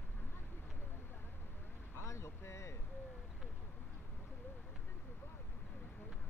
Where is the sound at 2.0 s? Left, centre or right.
Left.